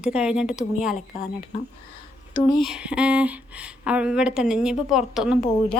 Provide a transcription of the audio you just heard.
ഇത് കഴിഞ്ഞിട്ട് തുണി അലക്കാനിടണം. തുണി ഇവിടെ തന്നെ, ഇനിയിപ്പോൾ പുറത്തൊന്നും പോവില്ല.